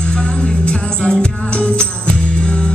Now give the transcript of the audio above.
Funny 'cause I got.